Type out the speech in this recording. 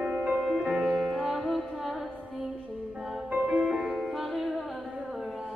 I woke up thinking about the color of your eyes.